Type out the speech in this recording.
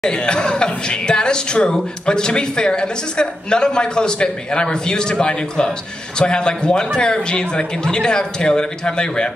That is true, but to be fair, and this is none of my clothes fit me, and I refused to buy new clothes. So I had like one pair of jeans that I continued to have tailored every time they ripped.